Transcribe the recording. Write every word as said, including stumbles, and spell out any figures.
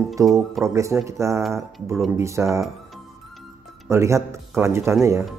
Untuk progresnya kita belum bisa melihat kelanjutannya ya.